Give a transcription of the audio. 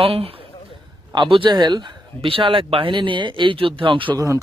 এবং আবু জাহেল বিশাল এক বাহিনী নিয়ে এই যুদ্ধে অংশগ্রহণ।